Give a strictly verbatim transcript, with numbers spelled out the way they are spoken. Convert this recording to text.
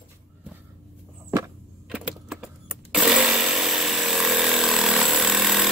(no speech)